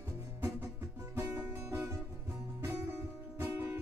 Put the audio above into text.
(no speech)